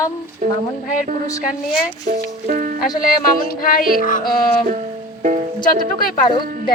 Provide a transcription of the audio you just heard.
মামুন ভাইয়ের পুরস্কার নিয়ে। আসলে মামুন ভাই যতটুকুই পারুক।